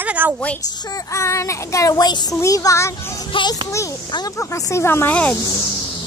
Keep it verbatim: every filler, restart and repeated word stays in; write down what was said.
I got a white shirt on. I got a white sleeve on. Hey, sleeve. I'm gonna put my sleeve on my head.